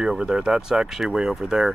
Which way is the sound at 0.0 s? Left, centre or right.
Centre.